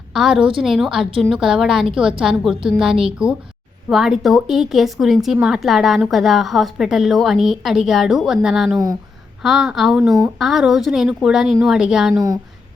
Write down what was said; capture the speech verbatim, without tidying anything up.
ఆ రోజు నేను అర్జున్ను కలవడానికి వచ్చాను గుర్తుందా నీకు? వాడితో ఈ కేసు గురించి మాట్లాడాను కదా హాస్పిటల్లో అని అడిగాడు వందనను. హా అవును, ఆ రోజు నేను కూడా నిన్ను అడిగాను.